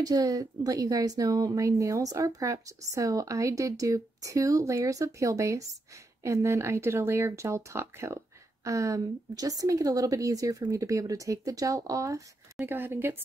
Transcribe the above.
To let you guys know, my nails are prepped, so I did do 2 layers of peel base and then I did a layer of gel top coat, just to make it a little bit easier for me to be able to take the gel off. I'm gonna go ahead and get